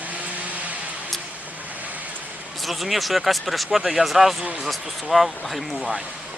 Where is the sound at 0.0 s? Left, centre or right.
Right.